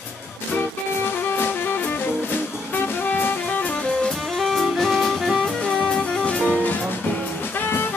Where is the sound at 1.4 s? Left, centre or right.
Left.